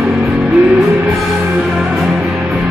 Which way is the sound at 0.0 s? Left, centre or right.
Centre.